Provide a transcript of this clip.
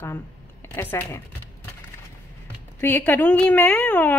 काम, ऐसा है। तो ये करूँगी मैं। और।